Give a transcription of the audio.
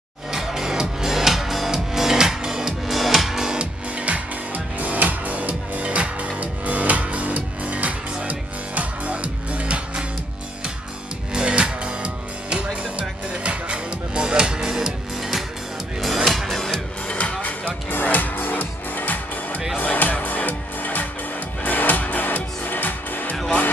Do you like the fact that it's got a little bit more resonated and distorted sounding? I kind of do. It's not ducking right, it's just I like that too. I heard the rap and I know this. It's a lot.